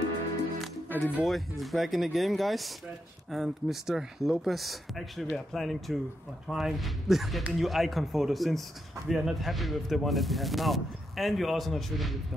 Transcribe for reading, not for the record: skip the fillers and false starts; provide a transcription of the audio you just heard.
Eddie boy is back in the game, guys. And Mr. Lopez. Actually, we are planning to, or trying to get a new icon photo since we are not happy with the one that we have now. And we're also not shooting with the